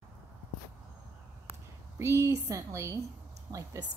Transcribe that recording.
Recently, like this